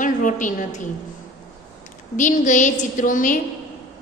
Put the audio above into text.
પણ રોટી નથી. દિન ગયે ચિત્રો મેં.